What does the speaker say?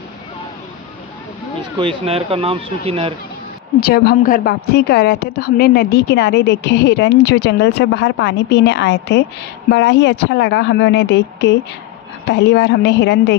इसको इस नहर का नाम सूखी नहर। जब हम घर वापसी कर रहे थे तो हमने नदी किनारे देखे हिरन जो जंगल से बाहर पानी पीने आए थे। बड़ा ही अच्छा लगा हमें उन्हें देख के। पहली बार हमने हिरन देखे।